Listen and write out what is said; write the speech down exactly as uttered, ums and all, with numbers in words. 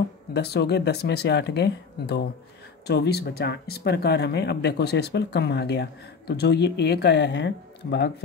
दस हो गए, दस में से आठ गए दो, चौबीस बचा। इस प्रकार हमें अब देखो शेषफल कम आ गया। तो जो ये एक आया है भाग।